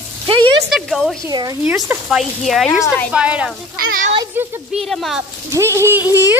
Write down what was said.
He used to go here. He used to fight here. I used to fight him. And I like used to beat him up. He